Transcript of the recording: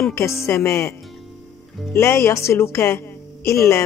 كالسماء لا يصلك إلا.